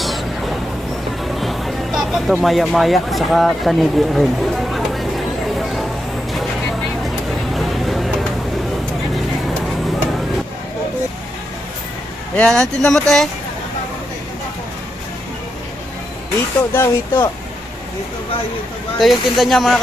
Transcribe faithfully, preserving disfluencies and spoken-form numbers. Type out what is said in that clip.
Ito maya-maya, saka tanigi rin. Ayan, ang tinda mo te? Hito daw, hito. Ito yung tinda niya mga.